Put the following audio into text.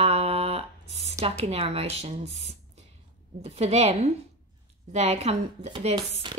Are stuck in their emotions. For them, there's.